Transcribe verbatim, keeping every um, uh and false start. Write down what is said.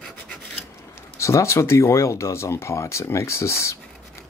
So that's what the oil does on pots. It makes this